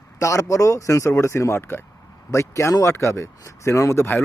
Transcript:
তারপরও সেন্সর বোর্ডে সিনেমা আটকায়। ভাই কেন আটকাবে? সিনেমার মধ্যে ভায়োলেন্স।